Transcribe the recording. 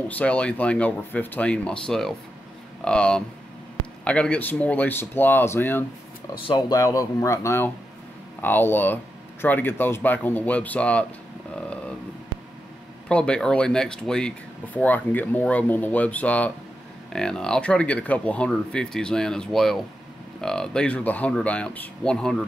Won't sell anything over 15 myself. I got to get some more of these supplies in. Sold out of them right now. I'll try to get those back on the website. Probably be early next week before I can get more of them on the website. And I'll try to get a couple of 150s in as well. These are the 100 amps, 100